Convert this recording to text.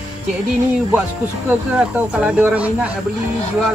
Cik Edi ni buat suka-suka ke atau kalau ada orang minat nak beli, jual?